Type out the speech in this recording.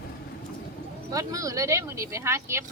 เบิดมือเลยเด้มื้อนี้ไปหาเก็บ.